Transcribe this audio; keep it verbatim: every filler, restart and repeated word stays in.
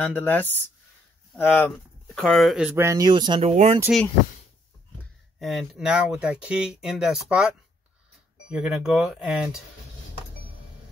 Nonetheless, um, the car is brand new, it's under warranty. And now with that key in that spot, you're gonna go and